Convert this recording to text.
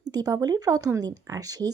দীপাবলির প্রথম দিন, আর সেই